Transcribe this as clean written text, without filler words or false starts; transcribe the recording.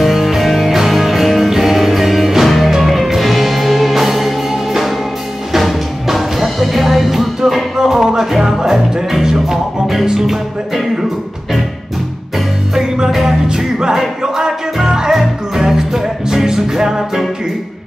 暖かい布団の中で天井を見つめている。今が一番夜明け前、暗くて静かな時。